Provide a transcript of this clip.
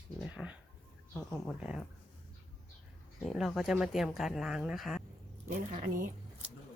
เห็นไหมคะ เอาออกหมดแล้ว นี่เราก็จะมาเตรียมการล้างนะคะ นี่นะคะ อันนี้